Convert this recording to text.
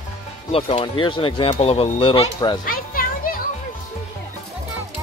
Look, Owen, here's an example of a little present. I found it over here. Look at